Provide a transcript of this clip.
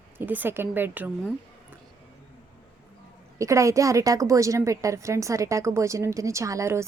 ఇది second bedroom. ఇక్కడైతే అరిటాకు భోజనం పెట్టారు ఫ్రెండ్స్. అరిటాకు భోజనం తిని చాలా రోజులు.